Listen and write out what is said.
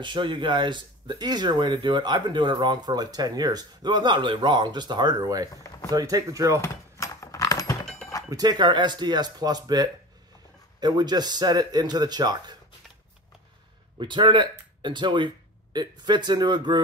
Show you guys the easier way to do it. I've been doing it wrong for like 10 years. Well, not really wrong, just the harder way. So you take the drill, we take our SDS Plus bit, and we just set it into the chuck. We turn it until it fits into a groove.